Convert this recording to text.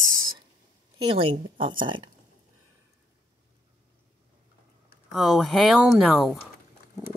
Hailing outside. Oh, hell no.